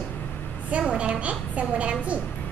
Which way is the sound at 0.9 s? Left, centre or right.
Right.